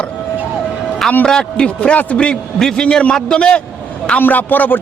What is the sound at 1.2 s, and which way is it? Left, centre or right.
A man's voice, centre.